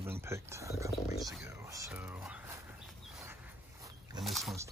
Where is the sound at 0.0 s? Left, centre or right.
Centre.